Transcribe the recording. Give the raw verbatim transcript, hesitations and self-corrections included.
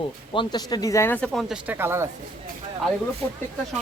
পঞ্চাশটা ডিজাইন আছে, পঞ্চাশটা কালার আছে। আর এগুলো প্রত্যেকটা।